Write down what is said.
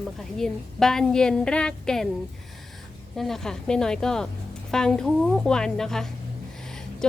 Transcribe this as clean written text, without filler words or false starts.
ค่ะเย็นบานเย็นรากแก่น นั่นแหละค่ะแม่น้อยก็ฟังทุกวันนะคะ